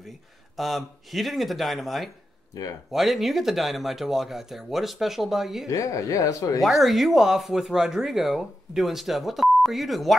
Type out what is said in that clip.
He didn't get the dynamite. Yeah. Why didn't you get the dynamite to walk out there? What is special about you? Yeah, that's what it is. Why are you off with Rodrigo doing stuff? What the are you doing? Why